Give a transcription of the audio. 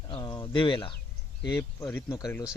દિવેલા એ રીતનું કરેલું છે.